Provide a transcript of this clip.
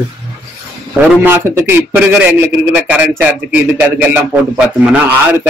ஒரு மாசத்துக்கு இப்ப இருக்கிற எங்களுக்கு இருக்கிற கரண்ட் சார்ஜுக்கு இதுக்கு அதுக்கு எல்லாம் போட்டு பார்த்தோம்னா 6.